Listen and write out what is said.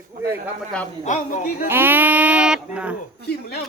เองครับประจำ เอ้า เมื่อกี้คือ แอด ทิ่มแล้ว